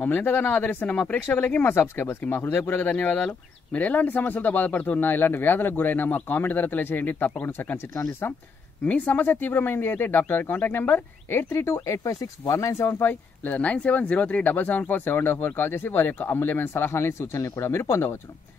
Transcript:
మమ్మల్ని ఎంతగానో ఆదరిస్తున్న మా ప్రేక్షకులకి, మా సబ్స్క్రైబర్స్కి మా హృదయపూర్వక ధన్యవాదాలు. మీరు ఎలాంటి సమస్యలతో బాధపడుతున్నా, ఎలాంటి వ్యాధులకు గురైనా మా కామెంట్ ద్వారా తెలియజేయండి. తప్పకుండా చక్కని చిట్కా అందిస్తాం. మీ సమస్య తీవ్రమైంది అయితే doctor contact number 8328561975 లేదా 9703774744 కాల్ చేసి వారి యొక్క అమూల్యమైన సలహాలని, సూచనలు కూడా మీరు పొందవచ్చును.